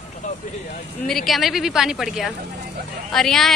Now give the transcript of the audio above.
मेरे कैमरे पे भी पानी पड़ गया। और यहाँ।